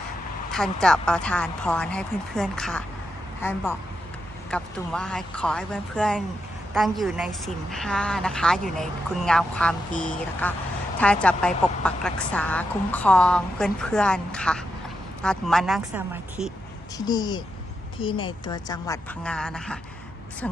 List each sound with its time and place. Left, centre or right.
0.5 s a woman's voice: centre
9.9 s a woman's voice: centre
10.4 s a woman's voice: centre
17.1 s a woman's voice: centre